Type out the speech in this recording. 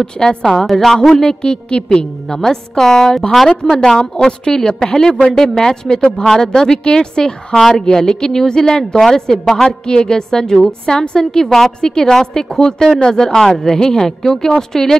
कुछ ऐसा राहुल ने की कीपिंग। नमस्कार। भारत बनाम ऑस्ट्रेलिया पहले one day match में तो भारत 10 विकेट से हार गया, लेकिन न्यूजीलैंड दौरे से बाहर किए गए संजू सैमसन की वापसी के रास्ते खुलते हुए नजर आ रहे हैं, क्योंकि ऑस्ट्रेलिया।